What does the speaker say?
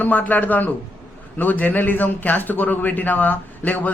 మాట్లాడుతాడు. నువ్వు journalism caste కొరకు పెట్టినావా లేకపోతే?